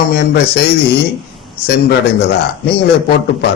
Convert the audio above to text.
என்ற செய்தி சென்றடைந்ததா? நீங்களே போட்டு பாருங்கள்.